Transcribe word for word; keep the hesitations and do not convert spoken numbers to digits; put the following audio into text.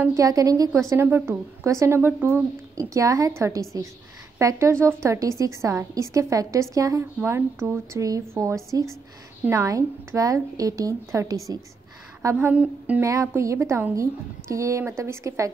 हम क्या करेंगे? Question number two, question number two क्या है? Thirty six. Factors of thirty six are, इसके फैक्टर्स क्या हैं? One two three four six nine twelve eighteen thirty six. अब हम मैं आपको ये बताऊंगी कि ये मतलब इसके फैक्टर।